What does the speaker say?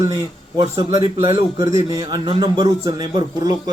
व्हॉट्सअपला रिप्लाय लवकर देणे, अननोन नंबर उचलणे. भरपूर लोक.